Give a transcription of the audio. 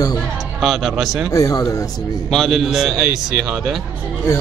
هذا الرسم. اي هذا الرسم. مال ال AC هذا. اي.